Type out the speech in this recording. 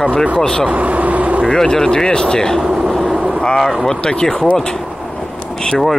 Абрикосов ведер 200, а вот таких вот всего